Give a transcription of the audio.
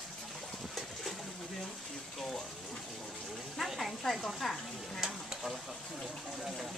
น้ำแข็งใส่ก่อนค่ะ น้ำอะ